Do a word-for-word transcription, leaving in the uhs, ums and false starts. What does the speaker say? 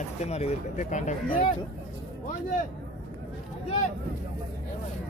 నచ్చితే మరి వీరికైతే కాంటాక్ట్ కావచ్చు.